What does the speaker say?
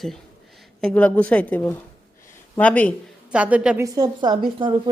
এগুলা গুছাইতে। ভাবি চাদরটা বিছনার উপর।